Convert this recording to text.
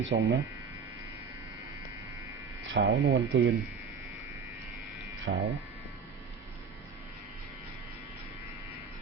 ทรงนะ ขาวนวลกลืน ขาว